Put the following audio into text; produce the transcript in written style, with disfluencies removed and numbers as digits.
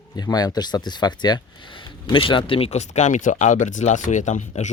Niech mają też satysfakcję. Myślę nad tymi kostkami, co Albert z lasu je tam rzucił.